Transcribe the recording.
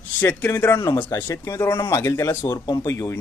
शेतकरी मित्रांनो नमस्कार. शेतकरी मित्रांनो, मागील त्याला सौर पंप योजना.